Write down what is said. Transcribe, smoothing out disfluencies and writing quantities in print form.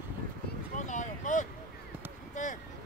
Výborná, jo, pojď. Super.